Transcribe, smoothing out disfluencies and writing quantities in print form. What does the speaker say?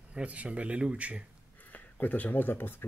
Queste sono belle luci. Questa c'è molta post.